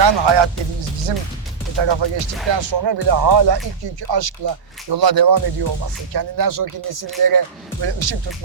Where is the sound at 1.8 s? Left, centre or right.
Right.